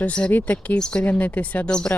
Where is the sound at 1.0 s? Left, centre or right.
Left.